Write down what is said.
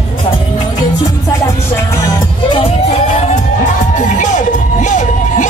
'Cause you know you're cuter than Sean. Mad, mad, mad.